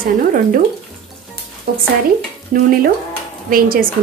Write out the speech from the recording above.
రెండు ఒకసారి నూనెలో వేయించేసుకుందాం.